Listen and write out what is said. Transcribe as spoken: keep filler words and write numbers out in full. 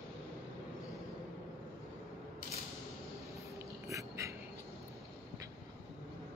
(no speech)